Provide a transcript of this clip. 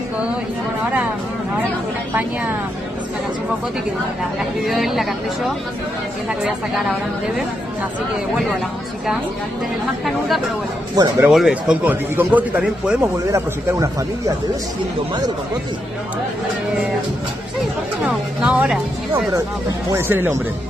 Todo, y bueno, ahora estuve en España, la canción con Coti, que la escribió él, la canté yo, que es la que voy a sacar ahora en breve, así que vuelvo a la música, desde el más canuta, pero vuelvo. Bueno, pero volvés con Coti. Y con Coti también podemos volver a proyectar una familia. ¿Te ves siendo madre con Coti? Sí, ¿por qué no? No ahora. No, pero puede ser el hombre.